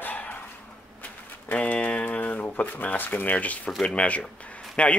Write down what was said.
And we'll put the mask in there just for good measure. Now you